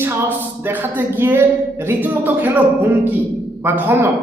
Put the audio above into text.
সাহস দেখাতে গিয়ে রীতিমতো খেলো হুমকি বা ধমক।